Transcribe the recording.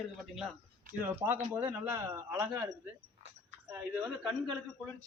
இருக்கு பார்த்தீங்களா? இது பார்க்கும்போதே நல்லா அழகா இருக்குது. இது வந்து கண்களுக்கு குளிர்ச்சி.